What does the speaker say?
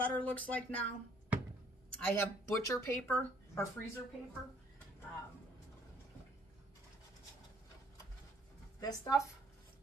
Letter looks like now. I have butcher paper or freezer paper. This stuff.